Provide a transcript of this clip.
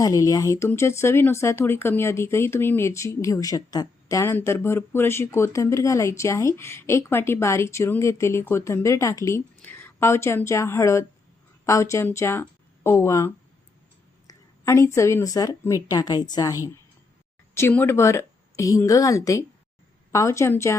झालेली आहे. तुमच्या चवीनुसार थोडी कमी अधिकही तुम्ही मिरची घेऊ शकतात. त्यानंतर भरपूर अशी कोथिंबीर घालायची आहे. एक वाटी बारीक चिरून घेतलेली कोथिंबीर टाकली. पाव चमचा हळद, पाव चमचा ओवा आणि चवीनुसार मीठ टाकायचं आहे. चिमूटभर हिंग घालते. पाव चमचा.